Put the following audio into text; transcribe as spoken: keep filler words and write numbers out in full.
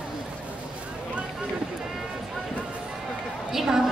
今。